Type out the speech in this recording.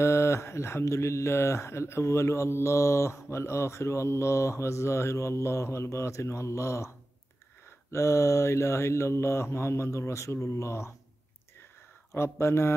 Elhamdülillah. El-evvelu Allah, vel-ahiru Allah, vel-zahiru Allah, vel-batinu Allah. La ilahe illallah Muhammedun Resulullah. Rabbena.